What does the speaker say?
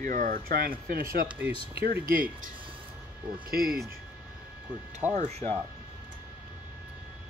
We are trying to finish up a security gate or cage for guitar shop.